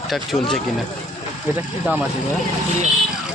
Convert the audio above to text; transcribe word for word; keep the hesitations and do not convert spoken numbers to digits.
ঠিকঠাক চলছে কিনা। এটা কি দাম আছে দাদা?